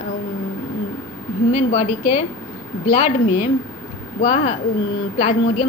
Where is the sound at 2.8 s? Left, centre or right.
Left.